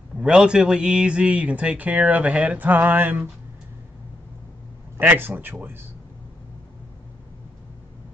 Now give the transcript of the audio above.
Relatively easy. You can take care of ahead of time. Excellent choice.